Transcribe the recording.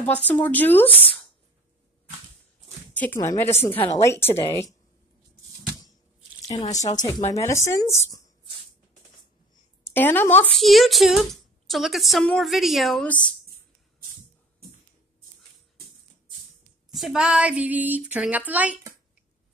I bought some more juice. Taking my medicine kind of late today. And I shall take my medicines. And I'm off to YouTube to look at some more videos. Say bye, Vivi. Turning out the light.